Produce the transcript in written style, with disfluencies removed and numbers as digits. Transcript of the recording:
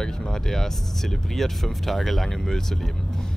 Sag ich mal, der es zelebriert, 5 Tage lang im Müll zu leben.